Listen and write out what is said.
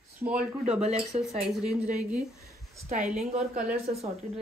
Small to XXL size range रहेगी। Styling और colours assorted.